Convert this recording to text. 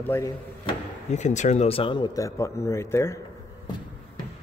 Lighting. You can turn those on with that button right there.